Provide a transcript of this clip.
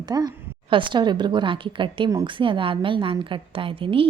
ಅಂತ. ಫಸ್ಟ್ ಅವರಿಬ್ರಿಗೂ ರಾಖಿ ಕಟ್ಟಿ ಮುಗಿಸಿ ಅದಾದಮೇಲೆ ನಾನು ಕಟ್ತಾಯಿದ್ದೀನಿ.